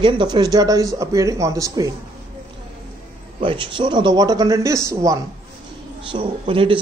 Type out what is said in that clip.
Again, the fresh data is appearing on the screen. Right, so now the water content is 1. So when it is